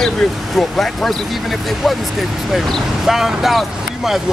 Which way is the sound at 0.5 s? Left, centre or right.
Centre.